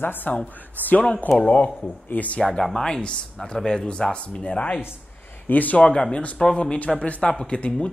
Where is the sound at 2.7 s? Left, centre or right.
Centre; by 4.8 s left.